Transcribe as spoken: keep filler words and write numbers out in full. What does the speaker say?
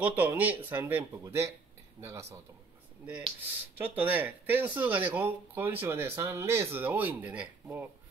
ご頭にさん連複で流そうと思います。で、ちょっとね、点数がね、今、今週はね、さんレースで多いんでね、もう。